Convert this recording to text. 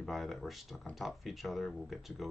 that were stuck on top of each other will get to go